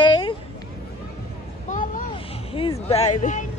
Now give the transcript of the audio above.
He's baby.